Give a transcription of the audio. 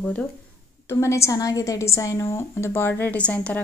ತುಂಬಾ ಚೆನ್ನಾಗಿದೆ ಡಿಸೈನು, ಒಂದು ಬಾರ್ಡರ್ ಡಿಸೈನ್ ಥರ.